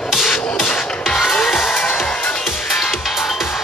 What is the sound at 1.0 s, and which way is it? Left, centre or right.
Music, centre.